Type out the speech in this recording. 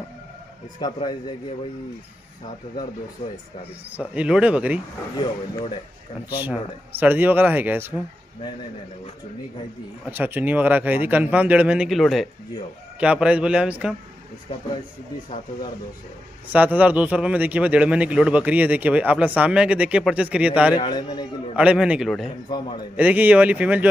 इसका प्राइस देखिए भाई 7,200 है इसका भी। ये लोड है बकरी? जी हो भाई, लोड है, कंफर्म लोड है। सर्दी वगैरह है क्या इसको? नहीं नहीं नहीं, वो चुन्नी खाई थी। अच्छा, चुन्नी वगैरह खाई थी। कंफर्म 1.5 महीने की लोड है। जी हो। क्या प्राइस बोले आप इसका? इसका प्राइस भी 7,200 है। 7,200 रुपये में देखिए भाई 1.5 महीने की लोड बकरी है। देखिए भाई आप लोग सामने आके देख के परचेज करिए। तारे 2.5 महीने की लोड, 2.5 महीने की लोड है। कंफर्म 2.5। ये देखिए ये वाली फीमेल जो।